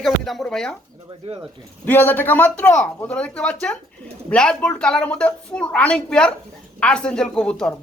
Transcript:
কেমন কি দাম পড়বে ভাইয়া? এটা ভাই 2000 টাকা। 2000 টাকা মাত্র। বন্ধুরা দেখতে পাচ্ছেন ব্ল্যাক গোল্ড কালারের মধ্যে full running pair arch Angel কবুতর।